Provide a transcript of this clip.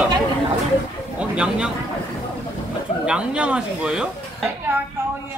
냥냥. 아, 좀 냥냥하신 거예요?